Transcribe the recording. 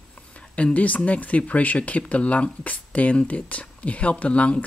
And this negative pressure keep the lung extended. It helps the lung.